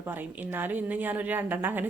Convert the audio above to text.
പറയും. എന്നാലും ഇന്ന് ഞാനൊരു രണ്ടെണ്ണം അങ്ങനെ.